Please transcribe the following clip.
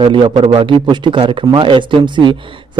ಶಾಲೆಯ ಪರವಾಗಿ ಪುಷ್ಟಿ ಕಾರ್ಯಕ್ರಮ ಎಸ್ಡಿಎಂಸಿ.